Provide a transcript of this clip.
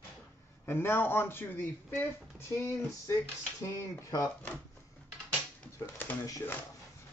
And now on to the 15-16 Cup to finish it off.